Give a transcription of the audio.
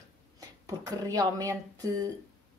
Porque realmente.